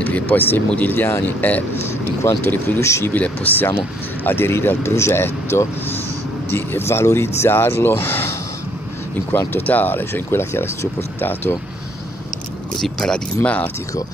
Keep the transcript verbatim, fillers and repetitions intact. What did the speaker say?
Perché poi se Modigliani è in quanto riproducibile possiamo aderire al progetto di valorizzarlo in quanto tale, cioè in quella che era il suo portato così paradigmatico.